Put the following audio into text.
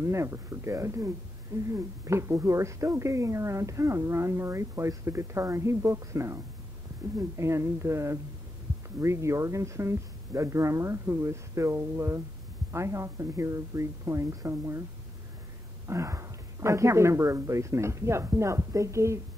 Never forget. Mm-hmm. Mm-hmm. People who are still gigging around town. Ron Murray plays the guitar, and he books now. Mm-hmm. And Reed Jorgensen's a drummer who is still, I often hear of Reed playing somewhere. I can't remember everybody's name. Yep. Now, they gave